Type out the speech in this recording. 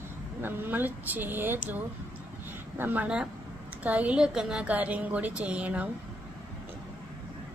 നമ്മൾ ചെയ്തു. നമ്മുടെ കയ്യിൽ വെക്കുന്ന കാര്യം കൂടി ചെയ്യണം.